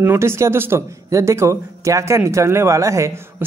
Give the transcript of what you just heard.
Notice किया दोस्तों, इधर देखो क्या क्या निकलने वाला है।